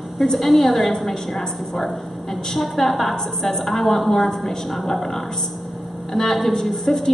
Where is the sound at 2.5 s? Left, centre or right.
Centre.